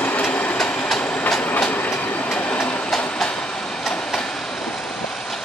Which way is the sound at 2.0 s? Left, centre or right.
Left.